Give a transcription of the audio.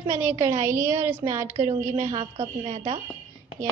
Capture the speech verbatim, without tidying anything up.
मैंने एक कढ़ाई ली है और इसमें ऐड करूँगी मैं हाफ़ कप मैदा।